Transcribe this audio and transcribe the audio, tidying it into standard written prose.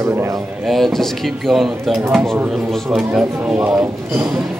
Now. Yeah, just keep going with that recorder. It'll look like that for a while.